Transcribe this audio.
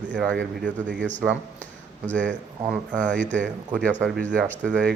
এর আগের ভিডিওতে দেখিয়েছিলাম যে ইতে কোরিয়ার সার্ভিস দিয়ে আসতে যায়।